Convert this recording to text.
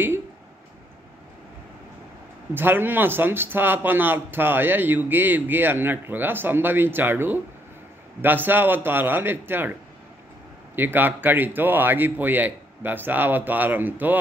ధర్మ సంస్థాపనార్థాయ యుగే యుగే అన్నట్లుగా సంభవించాడు. దశావతారాలు ఎత్తాడు. ఇక అక్కడితో ఆగిపోయాయి. దశావతారంతో.